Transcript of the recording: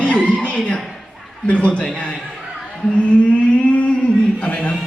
ที่อยู่ที่นี่เนี่ย เป็นคนใจง่าย อะไรนะ